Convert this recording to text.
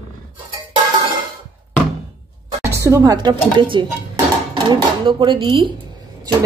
শুধু ভাতটা ফুটেছে, আমি বন্ধ করে দিই, চলে।